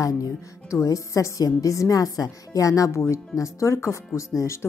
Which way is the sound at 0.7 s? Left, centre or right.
Left.